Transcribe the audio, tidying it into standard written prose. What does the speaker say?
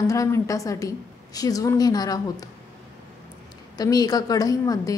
15 मिनिटासाठी शिजवून घेणार आहोत. तर मी एका कढईमध्ये.